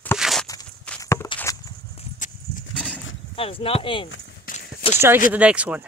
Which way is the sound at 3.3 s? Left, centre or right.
Left.